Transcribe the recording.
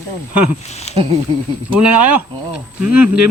Una na kayo. Oo. Di.